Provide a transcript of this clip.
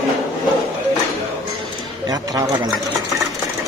É a trava, galera.